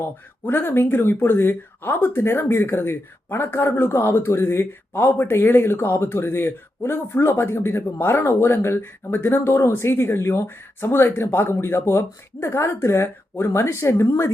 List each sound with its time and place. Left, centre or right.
0.0 s speech: left